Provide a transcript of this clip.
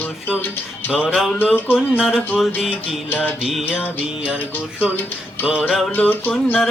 গোসল করাউলো কন্যার হলদি গিলা দিয়া বিয়ার গোসল করাউলো কন্যার।